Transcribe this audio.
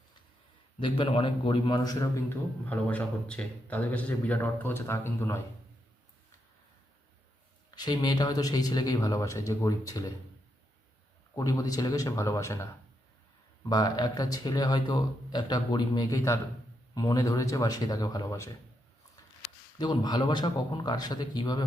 দেখবেন অনেক গরিব মানুষেরও কিন্তু ভালোবাসা হচ্ছে, তাদের কাছে যে বিরাট অর্থ হচ্ছে তা কিন্তু নয়। সেই মেয়েটা হয়তো সেই ছেলেকেই ভালোবাসে যে গরিব ছেলে, কোটিপতি ছেলেকে সে ভালোবাসে না। বা একটা ছেলে হয়তো একটা গরিব মেয়েকেই তার মনে ধরেছে বা সে তাকে ভালোবাসে। দেখুন, ভালোবাসা কখন কার সাথে কীভাবে।